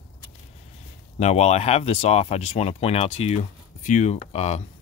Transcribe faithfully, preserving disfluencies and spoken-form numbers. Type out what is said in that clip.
Now, while I have this off, I just want to point out to you a few uh,